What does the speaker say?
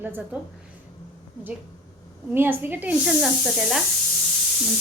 जातो. म्हणजे मी असली की टेन्शन नसतं त्याला.